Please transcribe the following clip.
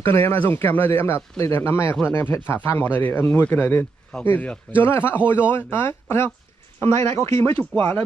Cây này em đã dùng kèm đây để em đặt đây, năm nay không là em phải phang vào đây để em nuôi cây này lên. Không được. Giờ nó lại phát hồi rồi. Đấy, bắt theo. Năm nay lại có khi mấy chục quả.